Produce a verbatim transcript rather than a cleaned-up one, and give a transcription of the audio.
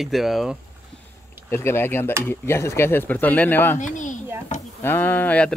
Es que la que anda, y ya es que ya se despertó el nene, va. Nene. Ya. Ah, ya.